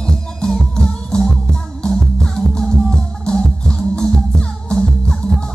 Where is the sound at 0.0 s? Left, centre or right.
Centre.